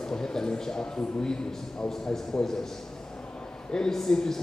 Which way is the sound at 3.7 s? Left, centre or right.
Centre.